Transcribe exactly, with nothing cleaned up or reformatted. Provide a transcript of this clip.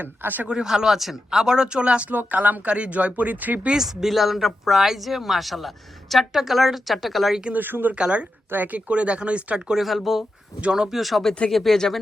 আশা করি ভালো আছেন। আবারও চলে আসলো কালামকারী জয়পুরি থ্রি পিস বিলাল এন্টারপ্রাইজে। মাশাল্লাহ, চারটা কালার, চারটা কালারই কিন্তু সুন্দর কালার। তো এক এক করে দেখানো স্টার্ট করে ফেলবো। জনপ্রিয় শপের থেকে পেয়ে যাবেন।